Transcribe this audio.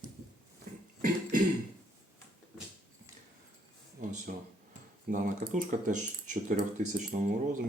Ось о. Дана катушка теж в 4000 розмірі.